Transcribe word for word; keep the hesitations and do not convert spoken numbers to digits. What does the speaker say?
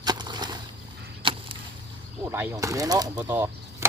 โอ้ไหลออกอยู่เลยเนาะอบต.